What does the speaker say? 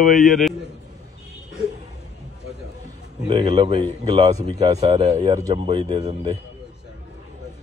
भाई ये देख लो भाई, गिलास भी कैसा रहा है यार, जम्बो ही दे देंदे।